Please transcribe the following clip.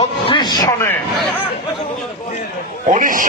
36 সনে।